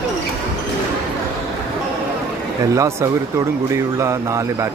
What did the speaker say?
എല്ലാ സൗകര്യത്തോടും കൂടിയുള്ള 4 ബാറ്റ്.